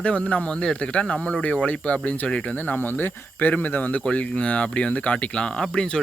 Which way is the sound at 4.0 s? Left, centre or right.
Left.